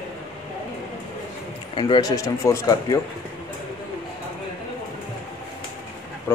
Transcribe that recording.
Android system for Scorpio.